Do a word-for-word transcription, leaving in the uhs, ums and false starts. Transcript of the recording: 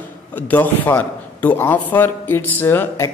Dhofar to offer its.